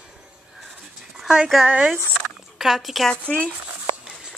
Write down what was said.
Hi guys, Crafty Catsy.